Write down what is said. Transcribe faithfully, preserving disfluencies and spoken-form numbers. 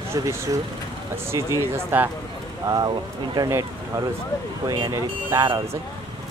मित्सुबिसी, सिजी जस्ता इन्टरनेटहरूको यहाँनिर तारहरू चाहिँ।